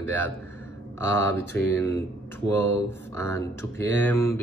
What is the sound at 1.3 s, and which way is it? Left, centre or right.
Speech, centre.